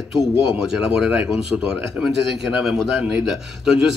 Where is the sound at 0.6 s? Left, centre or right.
Centre.